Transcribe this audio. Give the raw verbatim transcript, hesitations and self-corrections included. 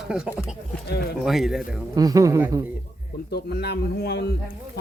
โอ้ยแล้วแต่ ฝนตกมันน้ำมันหัวมัน